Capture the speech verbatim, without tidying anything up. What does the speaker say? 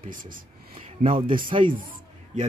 Pieces. Now the size ya.